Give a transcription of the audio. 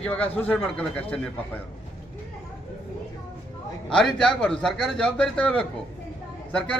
ಇವಾಗ ಸೂಸೈಡ್ ಮಾಡ್ಕೋಬೇಕಷ್ಟೇ ನೀವು ಪಾಪ ಇವರು. ಆ ರೀತಿ ಆಗಬಾರ್ದು. ಸರ್ಕಾರ ಜವಾಬ್ದಾರಿ ತಗೋಬೇಕು. ಸರ್ಕಾರ.